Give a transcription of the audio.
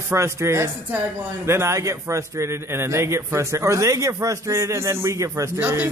Frustrated. That's the tagline. Then I get frustrated, and then they get frustrated. Or they get frustrated, and then we get frustrated. Nothing.